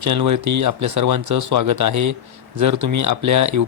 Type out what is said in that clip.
चॅनलवरती आपल्या सर्वांचं स्वागत आहे. जर तुम्ही आपल्या.